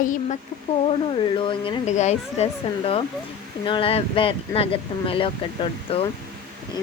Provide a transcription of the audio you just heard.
കയ്യുമ്മക്ക് പോണുള്ളൂ. എങ്ങനെയുണ്ട് ഗൈസ്, രസമുണ്ടോ? പിന്നെ ഓളെ നഖത്തുമ്മലൊക്കെ ഇട്ട് കൊടുത്തു.